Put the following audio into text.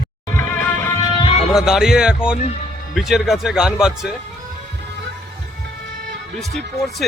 আমরা দাঁড়িয়ে এখন বিচের কাছে, গান বাজছে, বৃষ্টি পড়ছে।